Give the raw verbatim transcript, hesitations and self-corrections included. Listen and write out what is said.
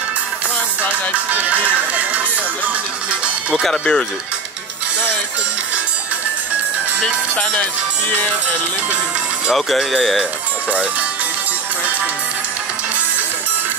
What kind of beer is it? No, it's a mixed Spanish beer and lemon. Okay, yeah, yeah, yeah. That's right. It's refreshing.